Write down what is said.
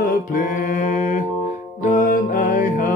Plen dan ai ha.